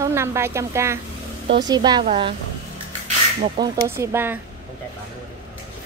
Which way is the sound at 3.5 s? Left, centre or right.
Centre.